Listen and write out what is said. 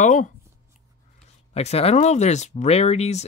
Like I said, I don't know if there's rarities.